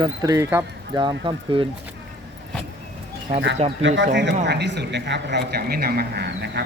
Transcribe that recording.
ดนตรีครับ ยามค่ำคืน งานประจำปี แล้วก็ที่สำคัญที่สุดนะครับ เราจะไม่นำอาหารนะครับ